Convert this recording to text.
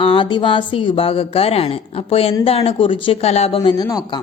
ആദിവാസി വിഭാഗക്കാരാണ്. അപ്പോൾ എന്താണ് കുറിച്യ കലാപം എന്ന് നോക്കാം.